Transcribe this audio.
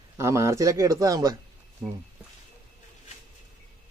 ആ മാർച്ചിലൊക്കെ എടുത്തതാ നമ്മള്.